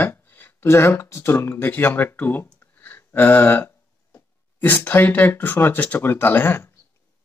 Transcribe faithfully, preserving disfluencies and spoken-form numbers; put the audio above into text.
তো যাই হোক, চলুন দেখি আমরা একটু স্থায়ীটা একটু শোনার চেষ্টা করি তাহলে। হ্যাঁ।